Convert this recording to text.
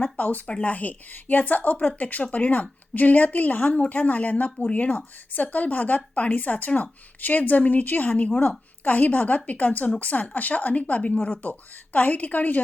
पाऊस पडला आहे. याचा अप्रत्यक्ष परिणाम जिल्ह्यातील लहान मोठ्या नाल्यांना पूर येणं, सकल भागात पाणी साचणं, शेतजमिनीची हानी होणं, काही भागात पिकांचं नुकसान अशा अनेक बाबींवर होतो. काही ठिकाणी.